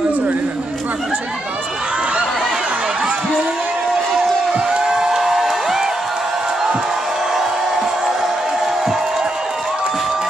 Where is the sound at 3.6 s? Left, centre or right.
Right.